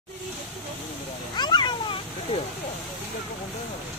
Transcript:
കിട്ടിയോ?